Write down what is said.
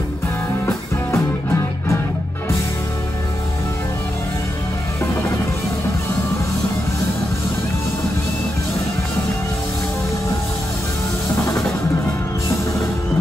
(no speech)